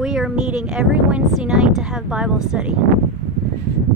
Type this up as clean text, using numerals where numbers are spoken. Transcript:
We are meeting every Wednesday night to have Bible study.